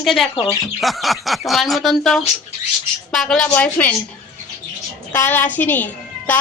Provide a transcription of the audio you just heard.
দেখো, তোমার মতন তো পাগলা বয়ফ্রেন্ড কাল আসেনি।